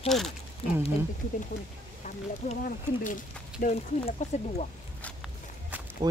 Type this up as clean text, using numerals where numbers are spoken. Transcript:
เพิ่มเนี่ยคือเป็นคนทำแล้วเพื่อว่ามันขึ้นเดินเดินขึ้นแล้วก็สะดวก